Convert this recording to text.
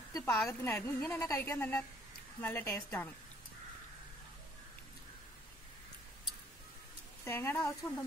പാകത്തിനായിരുന്നു. ഇങ്ങനെ തന്നെ കഴിക്കാൻ തന്നെ നല്ല ടേസ്റ്റാണ്. തേങ്ങയുടെ ആവശ്യമുണ്ടോ?